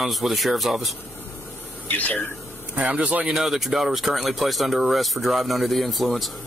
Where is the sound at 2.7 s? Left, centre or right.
Right.